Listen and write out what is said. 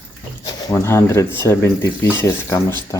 170 pieces, kamusta?